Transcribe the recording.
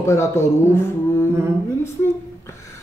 Operatorów, więc no,